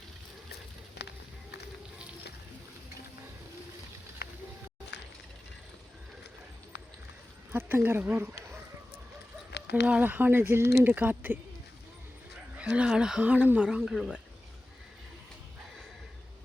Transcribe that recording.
ஆத்தங்கரை ஓரம் எவ்வளோ அழகான ஜில்லுண்டு காற்று, எவ்வளோ அழகான மரங்கள்.